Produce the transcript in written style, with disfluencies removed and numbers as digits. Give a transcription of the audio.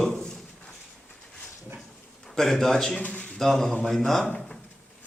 Передачі даного майна.